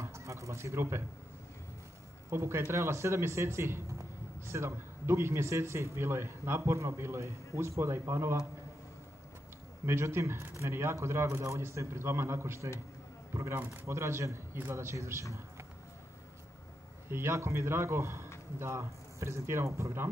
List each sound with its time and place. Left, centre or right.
0.0 s a sound: right
2.3 s a man's voice: right
9.8 s a man's voice: right
14.6 s a man's voice: right
14.9 s a man's voice: right
17.1 s a man's voice: right